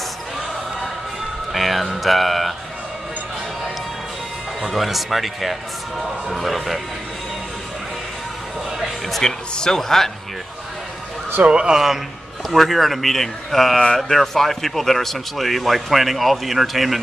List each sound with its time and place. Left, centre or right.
1.5 s a man's voice: centre
4.6 s a man's voice: centre
9.2 s speech: centre
11.4 s speech: right
12.4 s a man's voice: centre